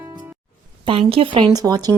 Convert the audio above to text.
Thank you friends watching.